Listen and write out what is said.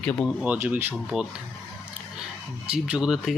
এবং অজৈবিক সম্পদ। জীবজগতের থেকে।